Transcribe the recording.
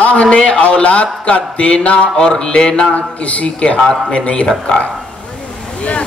ने औलाद का देना और लेना किसी के हाथ में नहीं रखा है।